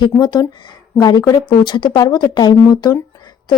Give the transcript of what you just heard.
ঠিক মতন গাড়ি করে পৌঁছাতে পারবো তো টাইম মতন? তো।